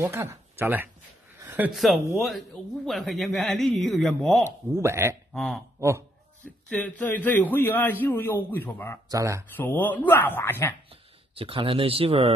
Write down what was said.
我看看。咋嘞？这我500块钱买俺邻居一个元宝。 500？啊。哦。这一回去，俺媳妇要我跪搓板。咋嘞？说我乱花钱。这看来恁媳妇。